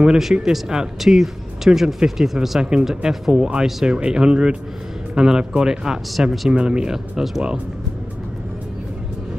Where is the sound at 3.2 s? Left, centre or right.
Centre.